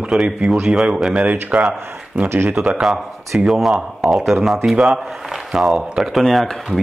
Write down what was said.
Ktorí využívajú MREčka, čiže je to taká civilná alternatíva. No, takto nejak.